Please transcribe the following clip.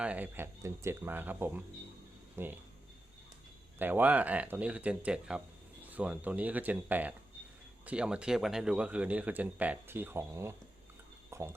iPad Gen 7 มาครับผม นี่ แต่ว่าอ่ะตัวนี้คือ Gen 7 ครับ ส่วนตัวนี้คือ Gen 8 ที่เอามาเทียบกันให้ดูก็คือนี่คือ Gen 8 ที่ของ